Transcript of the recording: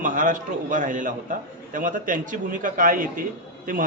महाराष्ट्र उभा राहिलेला होता. त्यामुळे आता त्यांची भूमिका काय येते ते.